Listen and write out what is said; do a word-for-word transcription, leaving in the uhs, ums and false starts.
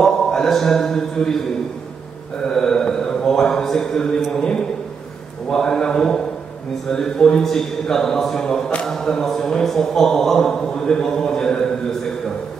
علاش هذا le tourisme هو واحد le secteur اللي مهم؟ هو انه بالنسبة les politiques cadres nationaux حتى internationaux sont favorables pour le développement ديال هذا le secteur.